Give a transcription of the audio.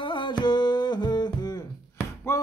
Point.